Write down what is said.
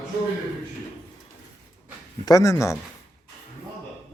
Чого він не включив? Та не надо.